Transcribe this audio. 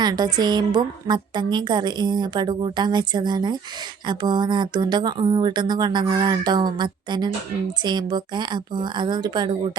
കേട്ടോ ചേമ്പും മത്തങ്ങയും കറി പടുകൂട്ടാൻ വെച്ചതാണ്. അപ്പോൾ നാത്തൂന്റെ വീട്ടിൽ നിന്ന് കൊണ്ടുവന്നതാണ് കേട്ടോ മത്തനും ചേമ്പൊക്കെ. അപ്പോൾ അതൊരു പടുകൂട്ടാൻ.